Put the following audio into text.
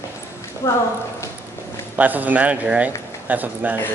Well, Life of a manager, right? Life of a manager.